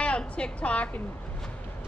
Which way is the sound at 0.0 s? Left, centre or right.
Left.